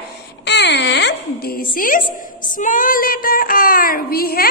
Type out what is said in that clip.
And this is small letter R. We have